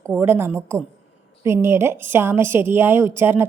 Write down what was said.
കൂടെ നമുക്കും. പിന്നീട് ശ്യാമ ശരിയായ ഉച്ചാരണ.